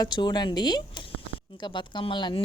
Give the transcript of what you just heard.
చూడండి. ఇంకా బతుకమ్మలు అన్నీ.